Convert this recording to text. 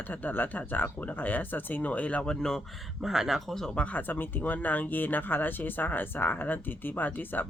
Dhataraṭṭhā ca āgū nāgā yasassino, erāvaṇo mahānāgo sopāga samitiṃ vanaṃ. Ye nāgarāje sahasā haranti dibbā dijā